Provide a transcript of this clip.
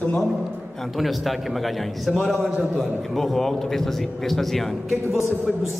Seu nome? Antônio Eustáquio Magalhães. Você mora onde, Antônio? Em Morro Alto, Vespasiano. O que você foi buscar?